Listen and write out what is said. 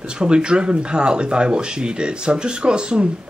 That's probably driven partly by what she did. So I've just got some